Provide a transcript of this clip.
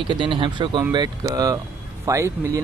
के दिन hamster combat का 5 मिलियन।